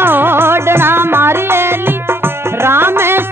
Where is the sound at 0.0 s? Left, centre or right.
Right.